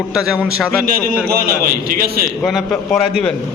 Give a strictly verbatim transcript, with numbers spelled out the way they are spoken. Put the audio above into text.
ঠোঁটটা যেমন সাদা, পিন্ডা দিমু গয়না ভাই, ঠিক আছে? গয়না প- পরায় দিবেন।